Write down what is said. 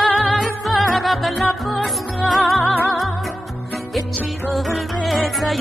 E farà bella posta che ci volve.